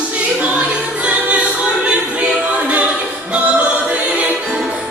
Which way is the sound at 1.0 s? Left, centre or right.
Right.